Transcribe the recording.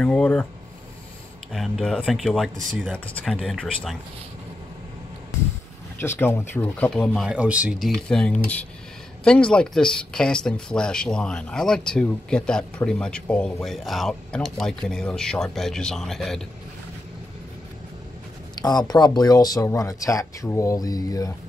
Order, and I think you'll like to see that. That's kind of interesting. Just going through a couple of my OCD things. Things like this casting flash line. I like to get that pretty much all the way out. I don't like any of those sharp edges on a head. I'll probably also run a tap through all the